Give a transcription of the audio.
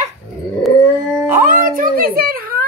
Oh, Toka said hi.